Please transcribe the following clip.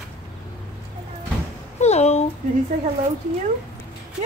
Hello. Did he say hello to you?